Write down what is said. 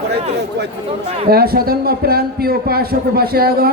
সধর্ম প্রাণ প্রিয় উপাসক উপাসিকাগণ।